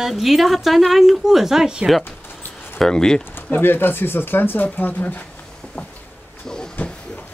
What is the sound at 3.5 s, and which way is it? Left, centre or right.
Speech, left.